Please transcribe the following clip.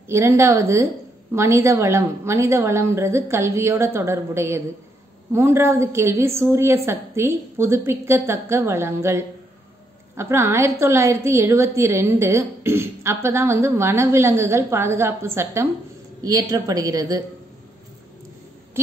இரண்டாவது மனித வளம். மனித வளம்ன்றது கல்வியோட தொடர்புடையது. மூன்றாவது கேள்வி சூரிய சக்தி புதுப்பிக்கத்தக்க வளங்கள். அப்புறம் 1972 அப்பதான் வனவிலங்குகள் பாதுகாப்பு சட்டம் இயற்றப்படுகிறது.